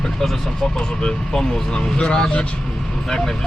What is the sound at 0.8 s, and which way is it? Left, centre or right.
Speech, centre.